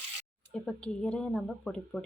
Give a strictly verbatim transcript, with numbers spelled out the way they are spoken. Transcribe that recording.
இப்போ கீரையை நம்ம பொடி பொடி.